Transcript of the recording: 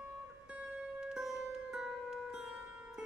(no speech)